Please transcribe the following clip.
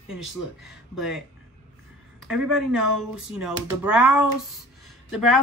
Finished look. But everybody knows, you know, the brows.